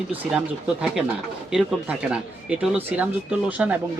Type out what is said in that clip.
কিন্তু সিরামযুক্ত থাকে না, এরকম থাকে না। এটা হলো সিরামযুক্ত লোশন এবং।